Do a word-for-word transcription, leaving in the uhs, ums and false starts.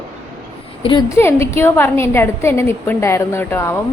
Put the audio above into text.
രുദ്ര എന്തൊക്കെയോ പറഞ്ഞ് എന്റെ അടുത്ത് തന്നെ നിപ്പുണ്ടായിരുന്നു കേട്ടോ. അവൻ.